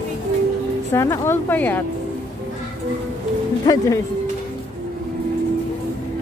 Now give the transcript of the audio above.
Sana all payat. Tita Joyce.